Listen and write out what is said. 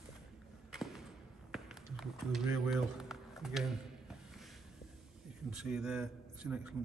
Just look to the rear wheel again. You can see there it's in excellent